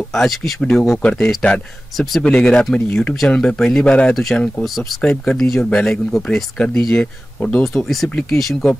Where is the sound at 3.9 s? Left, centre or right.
Centre.